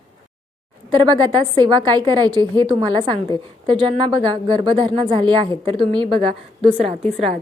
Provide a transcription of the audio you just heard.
तर बघा आता सेवा काय करायची हे तुम्हाला सांगते. तर ज्यांना बघा गर्भधारणा झाली आहे तर तुम्ही बघा दुसरा, तिसरा,